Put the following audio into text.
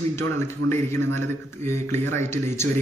മിനിറ്റോളം ഇളക്കിക്കൊണ്ടേ ഇരിക്കണം, എന്നാലത് ക്ലിയർ ആയിട്ട് ലയിച്ച് വരിക.